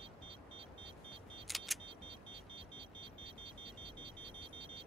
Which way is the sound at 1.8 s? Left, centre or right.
Centre.